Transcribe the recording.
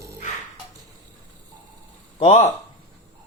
โก้